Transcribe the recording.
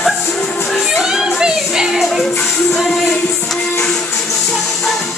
You are baby!